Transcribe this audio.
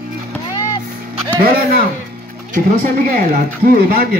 Bola ng Petron San Miguel at to Ibanez.